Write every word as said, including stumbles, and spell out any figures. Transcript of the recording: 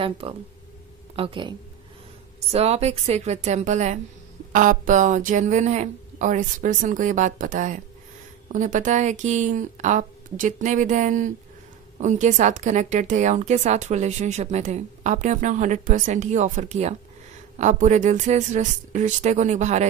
Temple, okay. सो आप एक sacred temple है, आप जेन्युइन हैं और इस पर्सन को ये बात पता है। उन्हें पता है कि आप जितने भी दिन उनके साथ कनेक्टेड थे या उनके साथ रिलेशनशिप में थे, आपने अपना हंड्रेड परसेंट ही ऑफर किया। आप पूरे दिल से इस रिश्ते को निभा रहे।